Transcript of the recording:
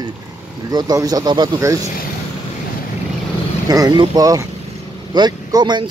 Di kota wisata Batu guys. Jangan lupa like, comment,